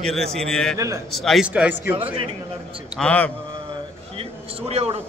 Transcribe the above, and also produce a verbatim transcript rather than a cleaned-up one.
Scene, ice ice cube. Colour grading நல்லா இருந்துச்சு. ஆ. சூர்யாவோட.